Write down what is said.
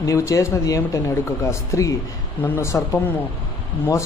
నీవు చేసినది ఏమిటని అడుగగా, స్త్రీ, నన్ను సర్పము.